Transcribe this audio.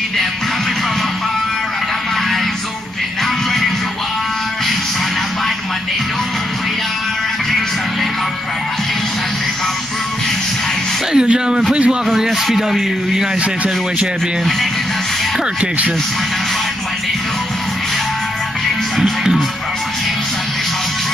Ladies and gentlemen, please welcome the SPW United States Heavyweight Champion, Kurt Kingston.